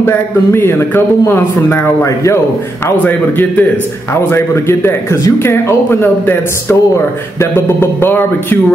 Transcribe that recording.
Back to me in a couple months from now like, yo, I was able to get this, I was able to get that. Because you can't open up that store, that barbecue.